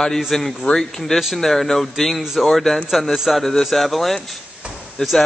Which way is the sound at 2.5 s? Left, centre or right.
Centre.